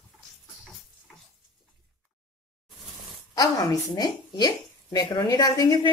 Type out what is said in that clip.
अब हम इसमें ये मैकरोनी डाल देंगे।